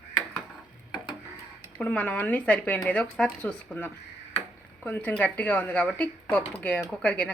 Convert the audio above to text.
ఇప్పుడు మనం అన్నీ సరిపోయిన లేదో ఒకసారి చూసుకుందాం. కొంచెం గట్టిగా ఉంది కాబట్టి పప్పు కుక్కర్ గిన్నె.